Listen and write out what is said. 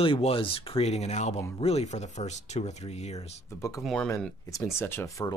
Was creating an album really for the first 2 or 3 years. The Book of Mormon, it's been such a fertile